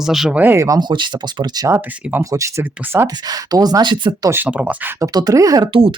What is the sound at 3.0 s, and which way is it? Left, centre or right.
Speech, right.